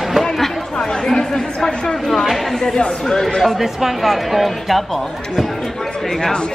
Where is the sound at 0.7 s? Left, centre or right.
Left.